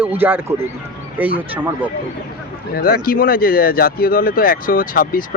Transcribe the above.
উজাড় করে দিই। এই হচ্ছে আমার বক্তব্য। দাদা, কি মনে হয় যে জাতীয় দলে তো 126।